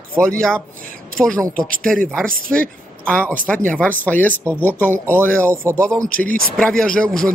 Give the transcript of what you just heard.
Folia. Tworzą to cztery warstwy, a ostatnia warstwa jest powłoką oleofobową, czyli sprawia, że urządzenie